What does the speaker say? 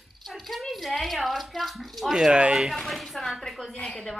Porca miseria, orca, orca, Direi. Orca. Poi ci sono altre cosine che devo